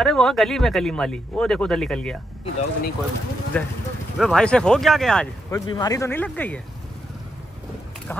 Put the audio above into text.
अरे वह गली में कलीम वाली, वो देखो उधर निकल गया। नहीं कोई। वे भाई से हो क्या गया आज? कोई बीमारी तो नहीं लग गई है? कहाँ?